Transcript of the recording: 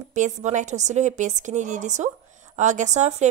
Paste বনাই থৈছিলোঁ, সেই পেষ্টখিনি দি দিছোঁ। গেছৰ ফ্লেম।